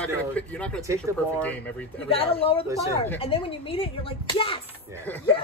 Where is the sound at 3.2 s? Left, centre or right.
Centre.